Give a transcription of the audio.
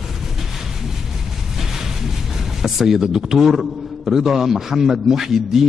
السيد الدكتور رضا محمد محي الدين.